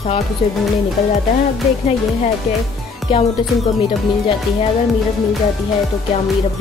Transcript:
साथ उसे ढूंढने निकल जाता है। अब देखना यह है कि क्या मुर्तसिम को मीरब मिल जाती है। अगर मीरब मिल जाती है तो क्या मीरब।